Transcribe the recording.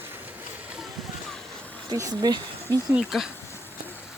Tych sobie śmietnikach.